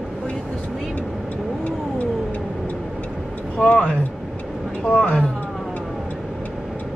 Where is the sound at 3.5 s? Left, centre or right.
Left.